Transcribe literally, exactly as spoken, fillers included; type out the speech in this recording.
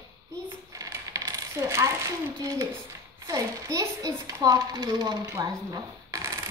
These, so I can do this. So this is quark gluon plasma.